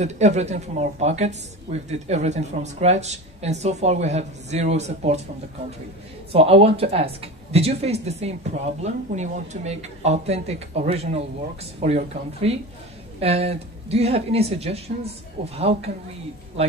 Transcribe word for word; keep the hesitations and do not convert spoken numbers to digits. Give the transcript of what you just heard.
Did everything from our pockets, we've did everything from scratch, and so far we have zero support from the country. So I want to ask, did you face the same problem when you want to make authentic original works for your country? And do you have any suggestions of how can we like